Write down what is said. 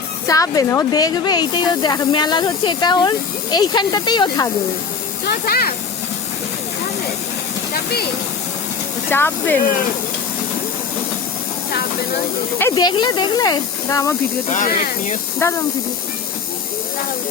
চাপবে না, ও দেখবে এইটাই ও দেখ মেলার হচ্ছে এটা, ওর এইখানটাতেই ও থাকবে। চাপবে না। এই দেখলে দেখলে, দাদা আমার ভিডিওটা, দাদা আমার ভিডিও।